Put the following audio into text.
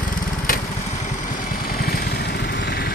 (no speech)